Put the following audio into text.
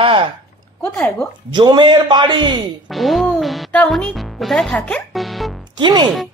হ্যাঁ। কোথায় গো? জমের বাড়ি। ও, তা উনি কোথায় থাকেন? কিনি?